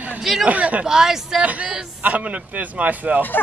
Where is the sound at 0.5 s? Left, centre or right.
Right.